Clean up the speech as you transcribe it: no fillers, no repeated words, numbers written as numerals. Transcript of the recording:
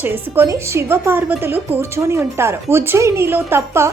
చేసుకొని శివపార్వతులు కూర్చొని ఉంటారు. ఉజ్జయినిలో తప్ప